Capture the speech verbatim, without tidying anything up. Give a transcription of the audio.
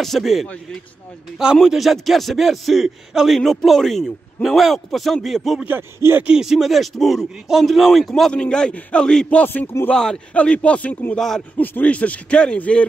Saber. Há muita gente que quer saber se ali no Pelourinho não é ocupação de via pública e aqui em cima deste muro, onde não incomoda ninguém, ali posso incomodar, ali posso incomodar os turistas que querem ver.